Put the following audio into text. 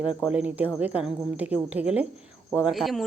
এবার কলে নিতে হবে, কারণ ঘুম থেকে উঠে গেলে ও আবার।